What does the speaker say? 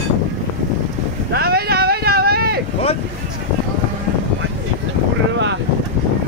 Dávej, dávej, dávej! Pojď! Kurva!